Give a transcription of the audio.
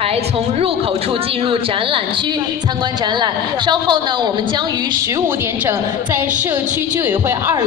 从入口处进入展览区参观展览。稍后呢，我们将于15点整在社区居委会2楼。